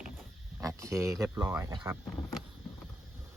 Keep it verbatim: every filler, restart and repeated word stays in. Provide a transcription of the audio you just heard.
โอเคเรียบร้อยนะครับ